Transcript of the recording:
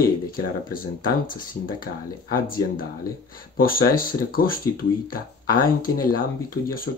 Chiede che la rappresentanza sindacale aziendale possa essere costituita anche nell'ambito di associazioni.